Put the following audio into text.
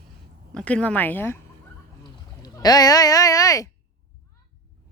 มันขึ้นมาใหม่ใช่ไหม เฮ้ยเฮ้ยเฮ้ยเฮ้ย